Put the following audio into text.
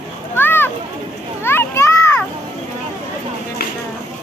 Oh! Ang ganda.